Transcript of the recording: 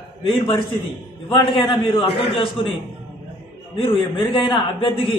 Main పరిస్థితి. ఇవాళకైనా మీరు అర్థం చేసుకుని మీరు మెరుగైన అభ్యర్థికి.